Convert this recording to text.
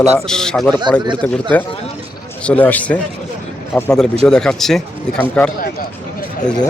সাগর পাড়ে ঘুরতে ঘুরতে চলে আসছি, আপনাদের ভিডিও দেখাচ্ছি এখানকার। এই যে।